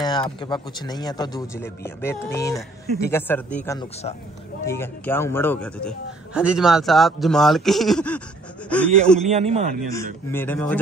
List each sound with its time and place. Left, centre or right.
0.0 s a man's voice: centre
9.2 s a man's voice: right
9.8 s speech: centre